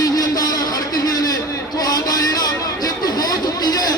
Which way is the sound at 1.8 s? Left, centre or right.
Left.